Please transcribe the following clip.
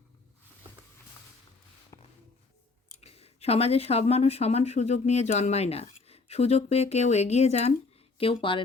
সমাজে সব মানুষ সমান সুযোগ নিয়ে জন্মায় না। সুযোগ পেয়ে কেউ এগিয়ে যান, কেউ পারে।